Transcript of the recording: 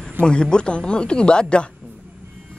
Menghibur teman-teman itu ibadah.